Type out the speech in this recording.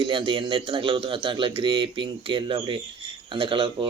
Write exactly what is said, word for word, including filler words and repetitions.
அந்த எந்த எத்தனை கலர் கொடுத்தாங்க அத்தனை colour grey, pink, yellow அப்படி அந்த கலர்.